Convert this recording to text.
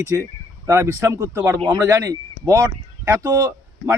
তারা বিশ্রাম করতে পারবো। আমরা জানি বট এত।